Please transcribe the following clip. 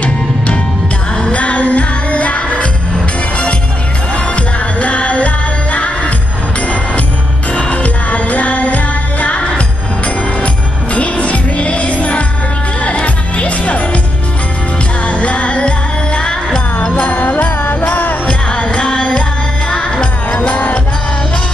La la la la. La la la la. La la la la. It's Christmas. Pretty good. How about these folks? La la la la. La la la la. La la la la. La la la la.